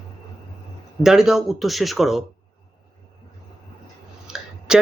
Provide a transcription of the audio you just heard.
দাঁড়িয়ে দাও, উত্তর শেষ করো।